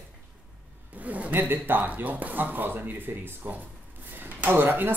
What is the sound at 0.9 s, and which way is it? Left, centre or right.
Speech, right.